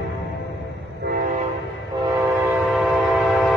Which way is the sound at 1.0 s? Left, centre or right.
Right.